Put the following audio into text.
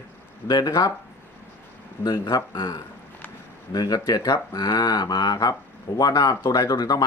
เด่นนะครับ1ครับ1กับ7ครับมาครับ ผมว่าหน้าตัวใดตัวหนึ่งต้องมา